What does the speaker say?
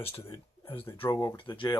As they drove over to the jail.